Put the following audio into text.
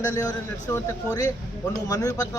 ಮಂಡಳಿಯವರು ನಡೆಸುವಂತೆ ಕೋರಿ ಒಂದು ಮನವಿ ಪತ್ರ.